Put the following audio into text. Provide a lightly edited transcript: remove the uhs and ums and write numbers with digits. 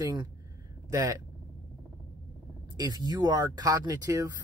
That if you are cognitive.